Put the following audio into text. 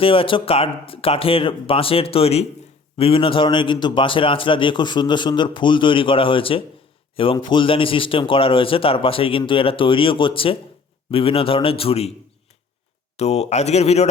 দেখতেই পাচ্ছ কাঠের বাঁশের তৈরি বিভিন্ন ধরনের কিন্তু বাঁশের আঁচড়া দিয়ে খুব সুন্দর সুন্দর ফুল তৈরি করা হয়েছে এবং ফুলদানি সিস্টেম করা রয়েছে। তার পাশেই কিন্তু এরা তৈরিও করছে বিভিন্ন ধরনের ঝুড়ি। তো আজকের ভিডিওটা।